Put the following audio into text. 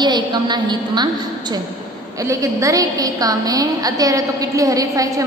એકમના હિતમાં છે. એટલે કે દરેક એકમે અત્યારે તો કેટલી હરીફાઈ છે?